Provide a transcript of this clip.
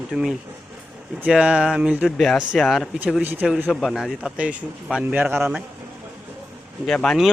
এইটো মিল। এতিয়া মিলটোত বেয়া আছে আৰু পিঠাগুড়ি চিঠাগুড়ি চব বনাই। আজি তাতে আছোঁ, বান বেয়াৰ কাৰণে। এতিয়া বানী।